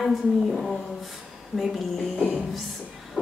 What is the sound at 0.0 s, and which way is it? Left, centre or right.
Speech, centre.